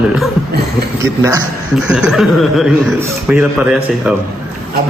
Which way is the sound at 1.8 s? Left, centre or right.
Centre.